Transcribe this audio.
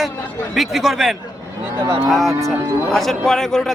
বিক্রি করবেন। আচ্ছা, আসেন পরে গরুটা।